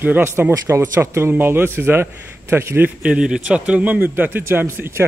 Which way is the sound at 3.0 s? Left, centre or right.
Centre.